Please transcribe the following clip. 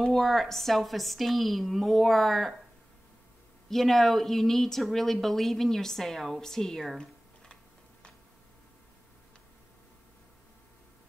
More self-esteem, more, you know, you need to really believe in yourselves here.